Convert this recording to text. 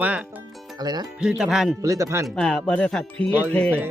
ว่าอะไรนะ ผลิตภัณฑ์ ผลิตภัณฑ์ บริษัท PSK